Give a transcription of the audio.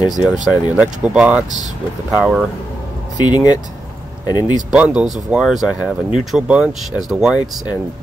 Here's the other side of the electrical box with the power feeding it. And in these bundles of wires, I have a neutral bunch as the whites and